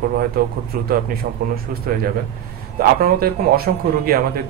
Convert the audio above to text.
করবো হয়তো খুব দ্রুত আপনি সম্পূর্ণ সুস্থ হয়ে যাবেন। তো আপনার মতো এরকম অসংখ্য রোগী আমাদের।